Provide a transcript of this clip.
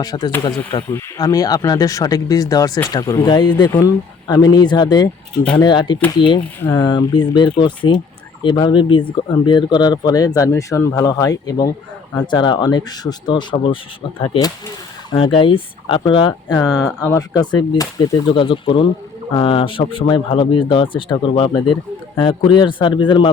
সাথে যোগাযোগ রাখুন, আমি আপনাদের সঠিক বীজ দেওয়ার চেষ্টা করব। গাইজ দেখুন, আমি নিজ হাতে ধানের আটি পিটিয়ে বীজ বের করছি। এভাবে বীজ বের করার পরে জার্মিনেশন ভালো হয় এবং চারা অনেক সুস্থ সবল থাকে। গাইস, আপনারা আমার কাছে বীজ পেতে যোগাযোগ করুন। সব সময় ভালো বীজ দেওয়ার চেষ্টা করব আপনাদের কুরিয়ার সার্ভিসের।